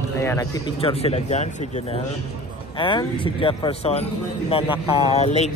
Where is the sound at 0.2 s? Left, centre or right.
Centre.